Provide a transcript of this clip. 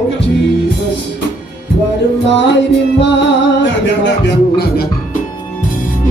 Jesus, what a mighty, mighty Na-abịa, na-abịa, na-abịa.